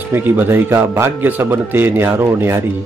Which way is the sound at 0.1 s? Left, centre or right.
Right.